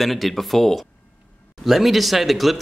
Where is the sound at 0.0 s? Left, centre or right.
Centre.